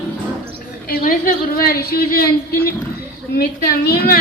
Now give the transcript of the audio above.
19 February Shivjayanti निमित्त मी.